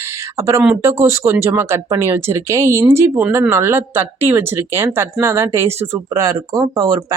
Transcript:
அப்புறம் முட்டைக்கோஸ் கொஞ்சமாக கட் பண்ணி வச்சுருக்கேன். இஞ்சி பூண்டை நல்லா தட்டி வச்சுருக்கேன். தட்டினா தான் டேஸ்ட்டு சூப்பராக இருக்கும். இப்போ ஒரு